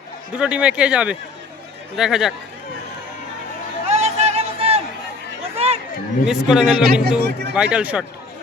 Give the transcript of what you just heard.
দুটো টিমে কে যাবে দেখা যাক। মিস করে ফেললো কিন্তু ভাইটাল শট।